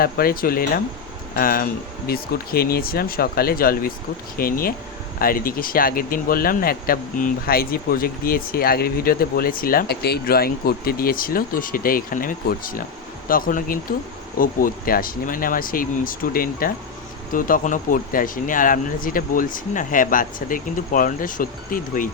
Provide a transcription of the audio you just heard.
তারপরে চলে এলাম, বিস্কুট খেয়ে নিয়েছিলাম সকালে, জল বিস্কুট খেয়ে নিয়ে। আর এদিকে সে আগের দিন বললাম না, একটা ভাই যে প্রজেক্ট দিয়েছে, আগের ভিডিওতে বলেছিলাম একটা এই ড্রয়িং করতে দিয়েছিল, তো সেটাই এখানে আমি করছিলাম। তখনও কিন্তু ও পড়তে আসেনি, মানে আমার সেই স্টুডেন্টটা তো তখনও পড়তে আসেনি। আর আপনারা যেটা বলছেন না, হ্যাঁ বাচ্চাদের কিন্তু পড়ানোটা সত্যিই ধৈর্য।